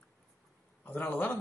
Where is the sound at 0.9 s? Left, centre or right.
Left.